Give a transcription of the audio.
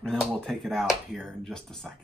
And then we'll take it out here in just a second.